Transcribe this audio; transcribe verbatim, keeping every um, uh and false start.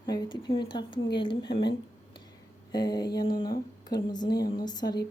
Evet, ipimi taktım, geldim hemen e, yanına, kırmızının yanına sarı ip.